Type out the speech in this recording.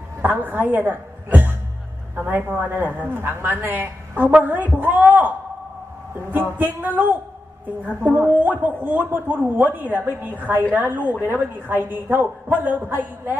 ตังใครอะน่ะ เอามาให้พ่อนั่นแหละครับ ตังมันแน่ เอามาให้พ่อ จริงๆนะลูก จริงครับพ่อ โอ้ยพ่อคุณพ่อทุนหัวนี่แหละไม่มีใครนะลูกเนี่ยนะไม่มีใครดีเท่าพ่อเลิงไพอีกแล้ว